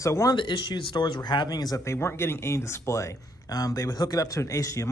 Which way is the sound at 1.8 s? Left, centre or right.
Left.